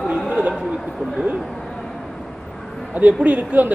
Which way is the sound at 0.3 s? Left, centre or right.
Right.